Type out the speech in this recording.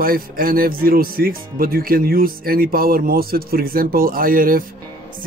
5NF06, but you can use any power MOSFET, for example IRF